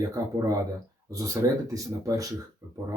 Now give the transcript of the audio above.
Яка порада? Зосередитись на перших порадах.